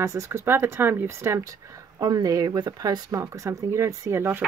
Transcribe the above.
Because by the time you've stamped on there with a postmark or something, you don't see a lot of